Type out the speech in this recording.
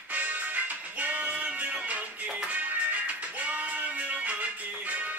One little monkey, one little monkey.